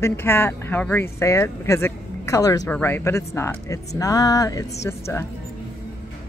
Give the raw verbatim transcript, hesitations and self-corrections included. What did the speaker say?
Cat, however you say it, because the colors were right, but it's not. It's not. It's just a